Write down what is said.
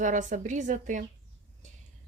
Зараз обрізати.